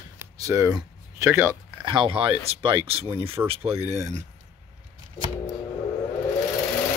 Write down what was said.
So check out how high it spikes when you first plug it in.